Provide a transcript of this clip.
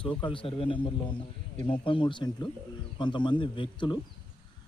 So called survey నెంబర్లో ఉన్న ఈ 33 సెంట్లు కొంతమంది వ్యక్తులు.